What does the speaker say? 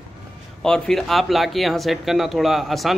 और फिर आप ला के यहाँ सेट करना थोड़ा आसान।